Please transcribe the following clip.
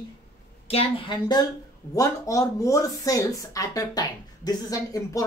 Can handle one or more cells at a time. This is an important.